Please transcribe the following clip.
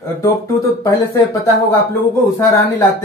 Top 2 तो पहले से पता होगा आप लोगों को, उषा रानी।